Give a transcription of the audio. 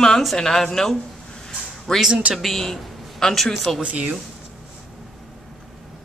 Month, and I have no reason to be untruthful with you.